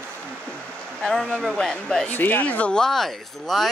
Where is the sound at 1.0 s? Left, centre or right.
Centre.